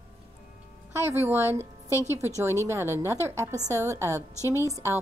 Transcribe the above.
Hi everyone, thank you for joining me on another episode of Jimmy's.